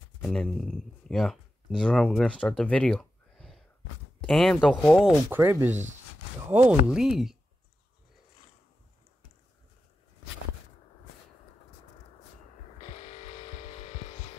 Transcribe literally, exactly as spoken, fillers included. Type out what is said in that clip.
And then, yeah, this is how we're gonna start the video. Damn, the whole crib is holy.